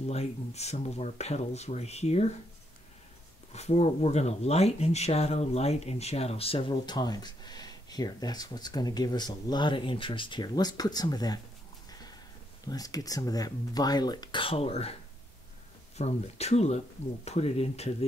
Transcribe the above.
Lighten some of our petals right here. Before, we're going to light and shadow, light and shadow several times here. That's what's going to give us a lot of interest here. Let's put some of that. Let's get some of that violet color from the tulip. We'll put it into